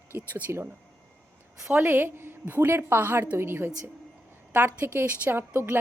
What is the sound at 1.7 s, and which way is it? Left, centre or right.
A woman's voice, right.